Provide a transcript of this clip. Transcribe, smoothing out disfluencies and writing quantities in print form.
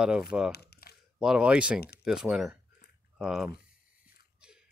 Lot of icing this winter.